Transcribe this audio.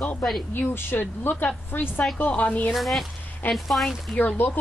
But you should look up FreeCycle on the internet and find your local